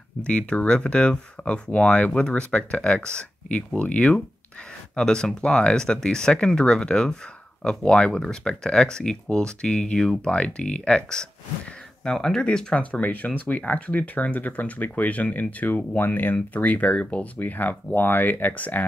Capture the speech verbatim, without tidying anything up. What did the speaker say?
the derivative of y with respect to x equal u. Now this implies that the second derivative of y with respect to x equals du by dx. Now under these transformations, we actually turn the differential equation into one in three variables. We have y, x, and